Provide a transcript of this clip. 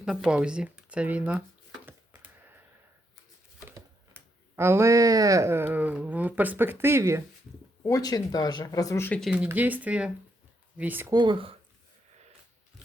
На паузі ця війна. Але в перспективі очень даже разрушительні действия військових.